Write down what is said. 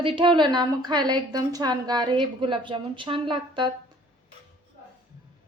ठेवलं ना मग खायला एकदम छान गार हे गुलाबजामुन छान लागतात.